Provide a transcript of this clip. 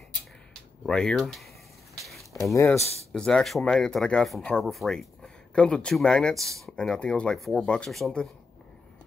Right here. And this is the actual magnet that I got from Harbor Freight. Comes with two magnets, and I think it was like $4 or something.